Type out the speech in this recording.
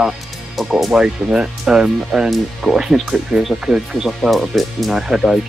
I got away from it and got in as quickly as I could because I felt a bit, you know, headache.